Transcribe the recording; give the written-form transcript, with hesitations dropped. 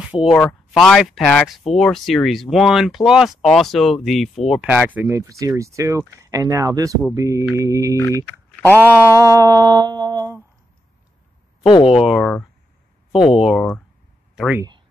4, 5 packs for Series 1, plus also the 4 packs they made for Series 2. And now this will be all 4, 4, 3.